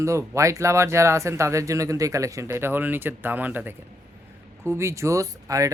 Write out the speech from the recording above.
White লাভার যারা আছেন তাদের জন্য কিন্তু এই কালেকশনটা। এটা হলো নিচের দামানটা দেখেন, খুবই জোস। আর এটা।